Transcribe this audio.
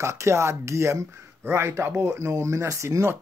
Cause card game, right about now, mi nuh see nothing.